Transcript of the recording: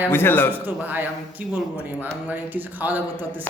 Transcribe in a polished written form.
আমি বুঝে অসুস্থ ভাই, আমি কি বলবো নি, আমি মানে কিছু খাওয়া দাওয়া করতে পারতেছি।